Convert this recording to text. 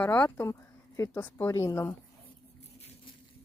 Препаратом фітоспоріном.